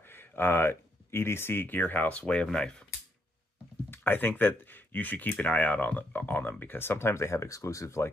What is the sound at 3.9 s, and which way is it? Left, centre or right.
Speech, left.